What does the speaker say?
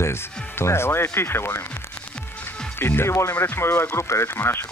To Ne, on je Tise volim. I ti volim recimo i ove grupe, recimo naše.